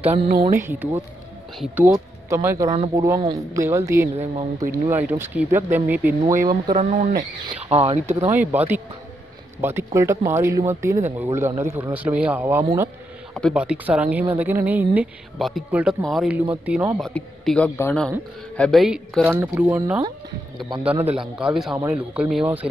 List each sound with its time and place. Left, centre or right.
0.0 s speech: right
0.5 s speech: centre
6.7 s speech: right
8.4 s speech: centre
17.0 s speech: centre